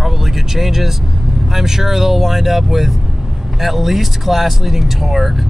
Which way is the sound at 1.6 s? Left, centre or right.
Centre.